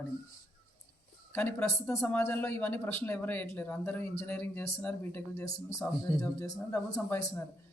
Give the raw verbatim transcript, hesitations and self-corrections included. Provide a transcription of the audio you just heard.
కానీ ప్రస్తుత సమాజంలో ఇవన్నీ ప్రశ్నలు ఎవరు వేయట్లేరు. అందరూ ఇంజనీరింగ్ చేస్తున్నారు, బీటెక్లు చేస్తున్నారు, సాఫ్ట్వేర్ జాబ్ చేస్తున్నారు, డబ్బులు సంపాదిస్తున్నారు.